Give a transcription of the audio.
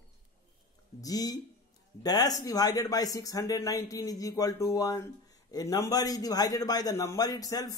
G dash divided by 619 is equal to 1. A number is divided by the number itself.